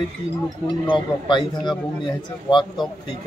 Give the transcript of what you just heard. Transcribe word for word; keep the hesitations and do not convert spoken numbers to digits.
Tin nukhung nok rok pai thangka bongni haise wak tok thwika.